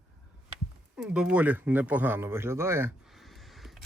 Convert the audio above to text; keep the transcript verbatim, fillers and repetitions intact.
Доволі непогано виглядає.